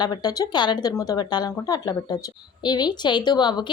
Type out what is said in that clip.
పెట్టచ్చు, క్యారెట్ తురుముతో పెట్టాలనుకుంటే అట్లా పెట్టచ్చు. ఇవి చైతు బాబుకి.